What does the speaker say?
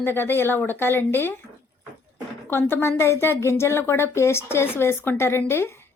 కదా, ఇలా ఉడకాలండి. కొంతమంది అయితే ఆ గింజలను కూడా పేస్ట్ చేసి వేసుకుంటారండి.